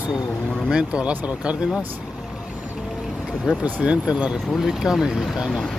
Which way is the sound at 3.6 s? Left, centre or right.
Centre.